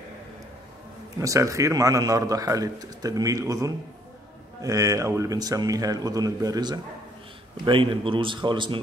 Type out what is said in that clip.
مساء الخير، معانا النهارده حالة تجميل أذن أو اللي بنسميها الأذن البارزة. باين البروز خالص من.